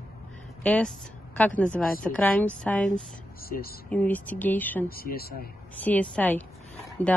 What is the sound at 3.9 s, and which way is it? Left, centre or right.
Speech, centre.